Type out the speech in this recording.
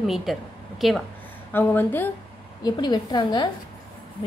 Metre. ஓகேவா? அவங்க வந்து எப்படி வெட்டுறாங்க?